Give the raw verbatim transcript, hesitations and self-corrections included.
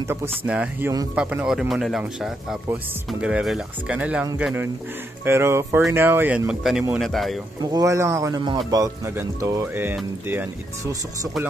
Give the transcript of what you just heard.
Tapos na, yung papanoorin mo na lang siya, tapos magre-relax ka na lang, ganun. Pero for now, ayan, magtanim muna tayo. Kumukuha lang ako ng mga bulk na ganito and ayan, isusuksok ko lang.